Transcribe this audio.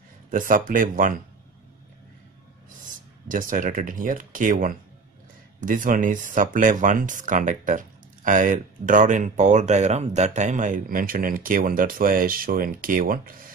The supply 1, just I wrote it in here, K1. This one is supply 1's conductor. I draw in power diagram, that time I mentioned in K1, that's why I show in K1.